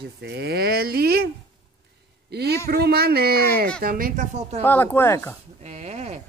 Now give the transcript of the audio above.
Gisele. E pro Mané, também tá faltando. Fala, cueca. É.